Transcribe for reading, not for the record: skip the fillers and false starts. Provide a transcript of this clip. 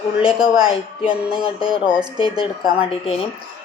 ഉള്ളിയൊക്കെ വഴറ്റി ഒന്ന് ഇങ്ങോട്ട് റോസ്റ്റ് ചെയ്തെടുക്കാൻ വേണ്ടിയിട്ടേനി.